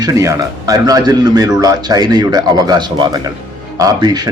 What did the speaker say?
ഭീഷണിയാണ് അരുണാചലിനുമേലുള്ള ചൈനയുടെ അവകാശവാദങ്ങൾ. ആ ഭീഷണി.